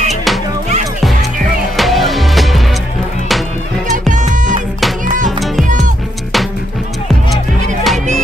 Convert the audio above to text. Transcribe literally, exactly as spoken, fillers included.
Go, guys! Get the out! Get the out! Get it, J B!